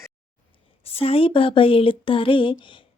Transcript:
ಸಾಯಿಬಾಬಾ ಹೇಳುತ್ತಾರೆ.